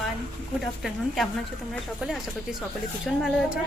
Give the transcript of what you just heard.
Good afternoon, কেমন আছো তোমরা সকলে? আশা করছি সকলে ভীষণ ভালো আছো।